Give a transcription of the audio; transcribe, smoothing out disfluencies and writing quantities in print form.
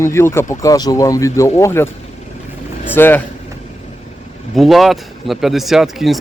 Понеділка покажу вам відеоогляд. Це Булат на 50 кінських.